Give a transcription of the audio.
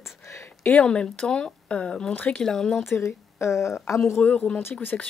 Et en même temps montrer qu'il a un intérêt amoureux, romantique ou sexuel.